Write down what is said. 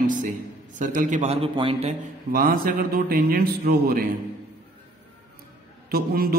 से सर्कल के बाहर कोई पॉइंट है, वहां से अगर दो टेंजेंट्स ड्रॉ हो रहे हैं तो उन दो।